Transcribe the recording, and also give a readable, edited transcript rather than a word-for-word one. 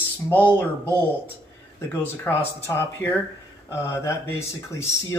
Smaller bolt that goes across the top here. That basically seals.